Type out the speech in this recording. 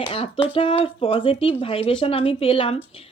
এতটা positive vibration আমি পেলাম।